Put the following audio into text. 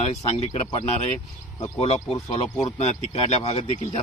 आहे, सांगलीकडे पडणार आहे, कोल्हापूर, सोलापूर तिकडल्या भागात देखील.